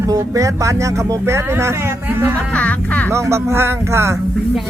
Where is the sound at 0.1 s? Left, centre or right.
Right.